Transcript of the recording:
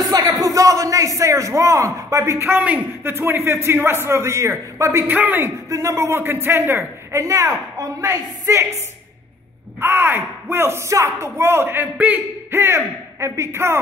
Just like I proved all the naysayers wrong by becoming the 2015 Wrestler of the Year, by becoming the #1 contender. And now, on May 6th, I will shock the world and beat him and become